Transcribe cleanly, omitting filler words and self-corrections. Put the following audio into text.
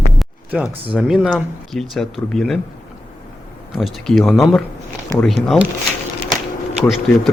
Так, заміна кільця турбіни. Ось такий його номер. Оригінал. Коштує.